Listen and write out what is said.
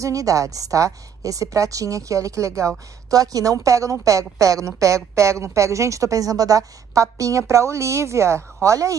Unidades, tá? Esse pratinho aqui, olha que legal. Tô aqui, não pego, não pego, pego, não pego, pego, não pego. Gente, tô pensando pra dar papinha pra Olivia. Olha.